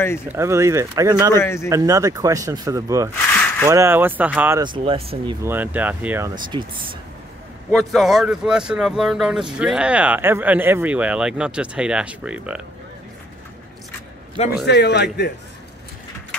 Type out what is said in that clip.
I believe it. I got another question for the book. What's the hardest lesson you've learned out here on the streets? What's the hardest lesson I've learned on the street? Yeah, and everywhere, like not just Haight-Ashbury, but... Let me say it like this.